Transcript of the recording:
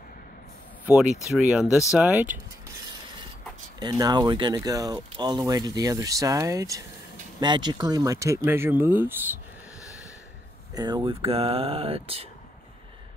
43 on this side. And now we're going to go all the way to the other side. Magically, my tape measure moves. And we've got